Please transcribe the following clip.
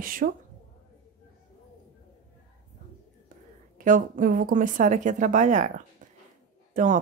Que eu vou começar aqui a trabalhar. Então, ó,